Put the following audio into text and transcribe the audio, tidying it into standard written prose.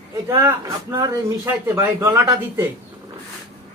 এটা আপনার এই মিশাইতে বা এই ডলাটা দিতে।